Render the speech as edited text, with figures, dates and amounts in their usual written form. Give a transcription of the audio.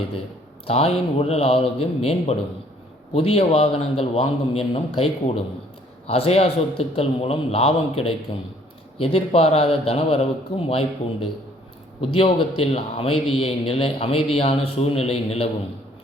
இது. தாயின் உடல் ஆரோக்கியம் மேம்படும். புதிய வாகனங்கள் வாங்கும் எண்ணம் கைகூடும். அசையா சொத்துக்கள் மூலம் லாபம் கிடைக்கும். எதிர்பாராத தனவரவுக்கும் வாய்ப்பு உண்டு. உத்தியோகத்தில் அமைதியான சூழ்நிலை நிலவும்.